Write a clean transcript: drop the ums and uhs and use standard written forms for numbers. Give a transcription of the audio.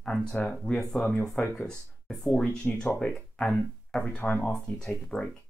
and to reaffirm your focus before each new topic and every time after you take a break.